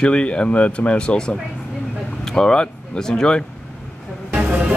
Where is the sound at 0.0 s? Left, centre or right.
Left.